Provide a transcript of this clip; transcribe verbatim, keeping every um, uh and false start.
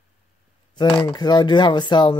thing, because I do have a cell.